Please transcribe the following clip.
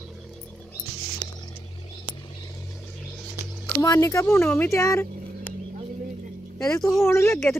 खुमानी कब होने मम्मी तैयार? अगले महीने। ये देख तो होने लग गए थे।